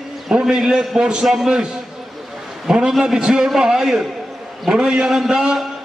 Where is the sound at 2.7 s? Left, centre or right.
Centre.